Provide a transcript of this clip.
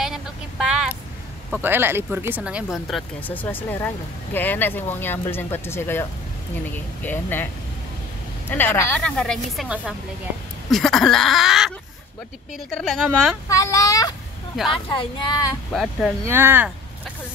Nyempel kipas. Pokoknya lek libur ki senenge bontrot, guys, sesuai selera lho. Gak enek sing wong nyambel sing pedes kaya ngene iki. Gak enek. Enek ora? Ora gareng ngising lho sambel ya. Ya Allah. Buat difilter lek ngomong. Halah. Ya. Padanya. Badannya.